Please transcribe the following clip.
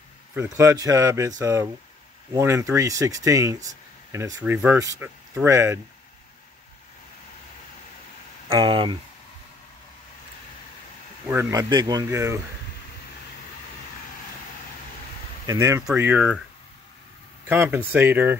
For the clutch hub, it's a 1 3/16, and it's reverse thread. Where'd my big one go? And then for your compensator,